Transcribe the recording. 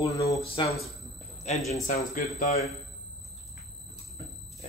All in all, engine sounds good though.